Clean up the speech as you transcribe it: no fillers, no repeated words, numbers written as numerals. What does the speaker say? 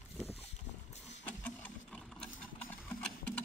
(no speech)